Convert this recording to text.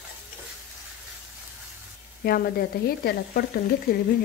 यामध्ये आता ही तेलात परतून घेतलेली भेंडी.